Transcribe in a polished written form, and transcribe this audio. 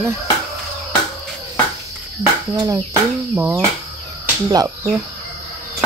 Nè. Gọi là tiếng mỏ lậu luôn.